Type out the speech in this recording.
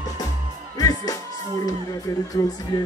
Listen, smoke the weed and take the drugs again.